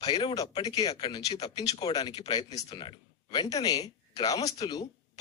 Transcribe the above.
భైరవుడు అప్పటికే అక్కడ్నుంచి తప్పించుకోవడానికి ప్రయత్నిస్తున్నాడు. వెంటనే గ్రామస్తులు.